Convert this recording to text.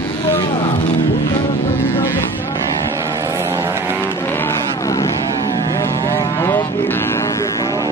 Dua putaran tersisa untuk.